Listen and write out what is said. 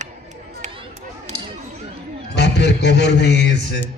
বাপের কবর ভেঙে গেছে।